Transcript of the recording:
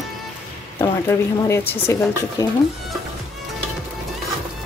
टमाटर भी हमारे अच्छे से गल चुके हैं।